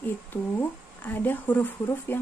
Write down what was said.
Itu ada huruf-huruf yang